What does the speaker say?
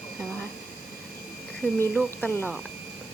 เห็นไหมคะ คือมีลูกตลอด